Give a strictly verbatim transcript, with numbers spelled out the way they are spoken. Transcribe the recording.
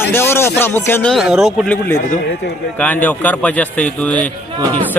कांद्यावर प्रामुख्यानं रोग कुठले कुठले येते तो? कांद्यावर करपा जास्त येतोय.